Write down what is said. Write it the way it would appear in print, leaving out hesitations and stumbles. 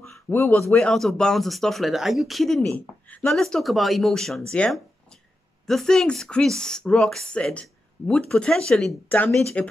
Will was way out of bounds and stuff like that. Are you kidding me? Now let's talk about emotions, yeah? The things Chris Rock said would potentially damage a